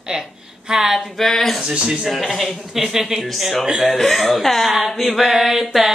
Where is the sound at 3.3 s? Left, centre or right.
Centre.